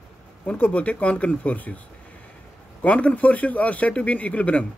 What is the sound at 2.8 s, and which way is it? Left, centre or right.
Speech, left.